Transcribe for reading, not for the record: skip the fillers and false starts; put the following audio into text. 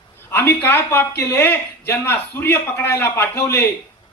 आम्ही काय पाप केले ज्यांना सूर्य पकडायला पाठवले?